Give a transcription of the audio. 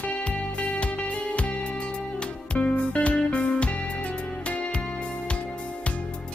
(no speech)